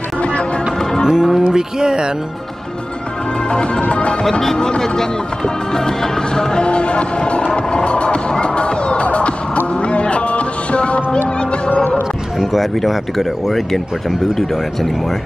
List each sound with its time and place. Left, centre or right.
0.2 s music: left
1.0 s music: centre
1.8 s speech: centre
3.4 s music: left
4.2 s speech: centre
4.6 s music: centre
12.5 s speech: centre